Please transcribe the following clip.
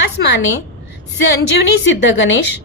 Mane, Sanjeevani Siddha Ganesh.